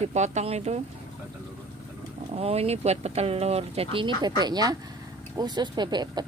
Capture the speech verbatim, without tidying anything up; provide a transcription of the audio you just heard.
Dipotong itu. Oh, ini buat petelur. Jadi ini bebeknya khusus bebek.